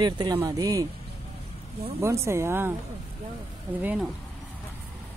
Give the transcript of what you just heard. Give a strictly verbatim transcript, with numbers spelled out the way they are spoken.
எடுத்துக்கலாமா? அது போன்சாயா? அது வேணும்.